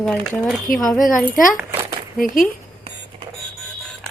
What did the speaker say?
গাড়িটা এবার কি হবে, গাড়িটা দেখি।